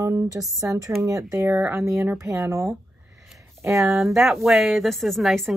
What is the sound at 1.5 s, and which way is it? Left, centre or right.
Speech, right.